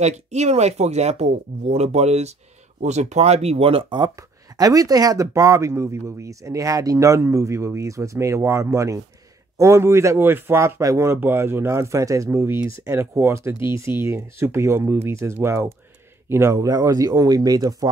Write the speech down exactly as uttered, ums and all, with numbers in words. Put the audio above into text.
Like, even like, for example, Warner Brothers was probably be runner up. At least they had the Barbie movie release, and they had the Nun movie release, which made a lot of money. Only movies that really flopped by Warner Brothers were non-franchise movies, and of course the D C superhero movies as well. You know, that was the only major flop.